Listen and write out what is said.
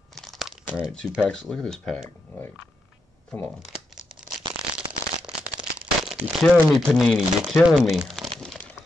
All right, 2 packs. Look at this pack. Like, come on. You're killing me, Panini. You're killing me.